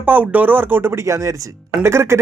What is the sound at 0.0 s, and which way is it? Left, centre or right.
Speech, right.